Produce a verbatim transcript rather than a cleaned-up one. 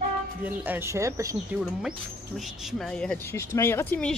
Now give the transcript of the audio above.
ديال الأعشاب باش نديو لامي. ما شفتش معايا هادشي، شفت معايا غير.